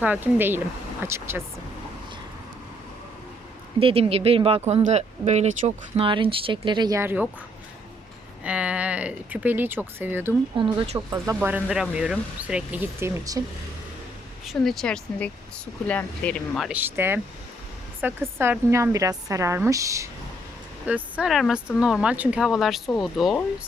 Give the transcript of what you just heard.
Hakim değilim açıkçası. Dediğim gibi benim balkonumda böyle çok narin çiçeklere yer yok. Küpeliği çok seviyordum. Onu da çok fazla barındıramıyorum sürekli gittiğim için. Şunun içerisinde sukulentlerim var işte. Sakız sardunyam biraz sararmış. Sararması da normal çünkü havalar soğudu.